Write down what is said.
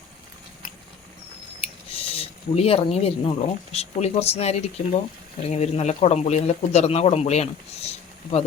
പുളി ഇറങ്ങി വരുന്നുള്ളൂ. പക്ഷെ പുളി കുറച്ച് നേരം ഇരിക്കുമ്പോൾ ഇറങ്ങി വരും. നല്ല കുടംപുളി, നല്ല കുതിർന്ന കുടംപുളിയാണ്. അപ്പോൾ അത്.